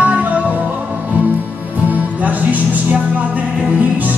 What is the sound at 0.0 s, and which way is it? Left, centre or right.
Music, right.